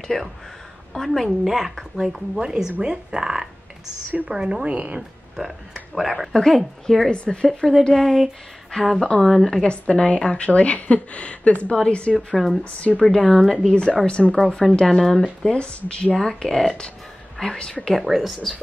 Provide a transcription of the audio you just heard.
Too. On my neck, like what is with that? It's super annoying, but whatever. Okay, here is the fit for the day. Have on, I guess the night actually, this bodysuit from Superdown. These are some girlfriend denim. This jacket, I always forget where this is from.